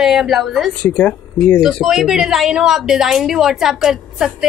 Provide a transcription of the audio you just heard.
रहे हैं ब्लाउजेस। ठीक है, ये देख सकते तो कोई भी हो। डिज़ाइन हो आप डिज़ाइन भी व्हाट्सएप कर सकते।